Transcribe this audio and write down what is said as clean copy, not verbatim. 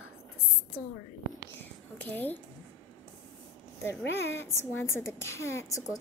The story, okay? The rats wanted the cat to go.